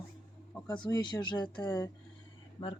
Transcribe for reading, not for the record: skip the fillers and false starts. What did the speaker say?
Okazuje się, że te